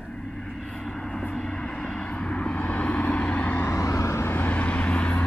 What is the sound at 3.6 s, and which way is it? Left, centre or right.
Vehicle, left.